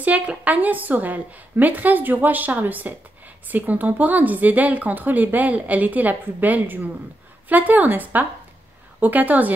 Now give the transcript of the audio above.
Siècle, Agnès Sorel, maîtresse du roi Charles VII. Ses contemporains disaient d'elle qu'entre les belles, elle était la plus belle du monde. Flatteur, n'est-ce pas? Au XIVe